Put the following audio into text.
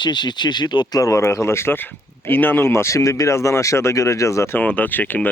Çeşit çeşit otlar var arkadaşlar. İnanılmaz. Şimdi birazdan aşağıda göreceğiz zaten, orada çekimler.